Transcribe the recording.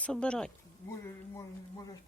Собирать. Може.